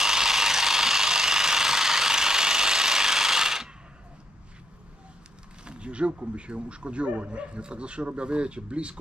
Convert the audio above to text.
Gdzie żyłkōm by sie jōm uszkodziło, niy? Jŏ tak zawsze robiã, wiycie, blisko.